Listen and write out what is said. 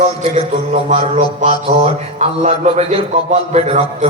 থেকে তুললো, মারলো পাথর, আল্লাহর নবীজির কপাল পেটে রক্ত।